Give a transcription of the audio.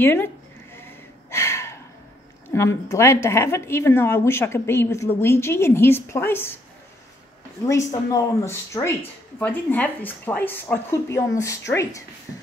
Unit. And I'm glad to have it, even though I wish I could be with Luigi in his place. At least I'm not on the street. If I didn't have this place, I could be on the street.